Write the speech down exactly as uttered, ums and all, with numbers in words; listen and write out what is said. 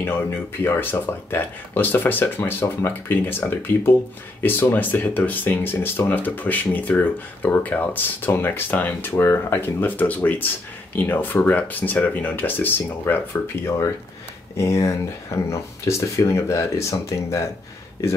You know, new P R, stuff like that. Well, the stuff I set for myself, I'm not competing against other people. It's still nice to hit those things, and it's still enough to push me through the workouts till next time to where I can lift those weights, you know, for reps instead of, you know, just a single rep for P R. And I don't know, just the feeling of that is something that is